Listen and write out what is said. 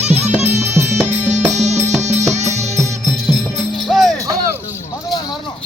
பகவான் வரணும்.